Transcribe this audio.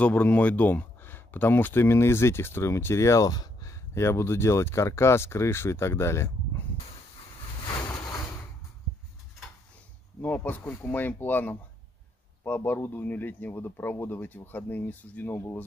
Собран мой дом, потому что именно из этих стройматериалов я буду делать каркас, крышу и так далее. Ну а поскольку моим планам по оборудованию летнего водопровода в эти выходные не суждено было.